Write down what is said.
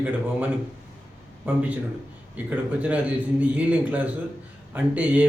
ఇక్కడ పోమని పంపించినాడు. ఇక్కడికి వచ్చినా తెలిసింది హీలింగ్ క్లాసు అంటే ఏ.